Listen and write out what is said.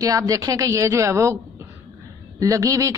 कि आप देखें कि ये जो है वो लगी हुई।